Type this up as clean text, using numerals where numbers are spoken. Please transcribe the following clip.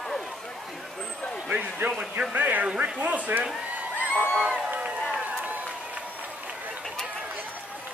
Ladies and gentlemen, your mayor, Rick Wilson.